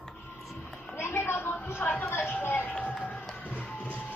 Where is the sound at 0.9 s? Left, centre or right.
Left.